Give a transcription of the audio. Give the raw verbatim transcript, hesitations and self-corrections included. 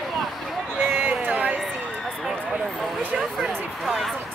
Yeah, Daisy. Where's your friendship Daisy?